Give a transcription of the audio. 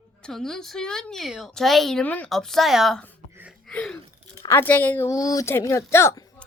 저는 수연이에요. 저의 이름은 없어요. 아재 개그 재미없죠?